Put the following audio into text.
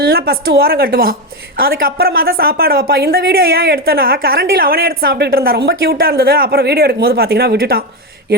First ஓரம் கட்டுவான், அதுக்கப்புறமா தான் சாப்பாடு வைப்பான். இந்த வீடியோ ஏன் எடுத்தேன்னா, கரண்டியில் அவனே எடுத்து சாப்பிட்டுக்கிட்டு இருந்தான். ரொம்ப க்யூட்டாக இருந்தது. அப்புறம் வீடியோ எடுக்கும்போது பார்த்தீங்கன்னா விட்டுட்டான்.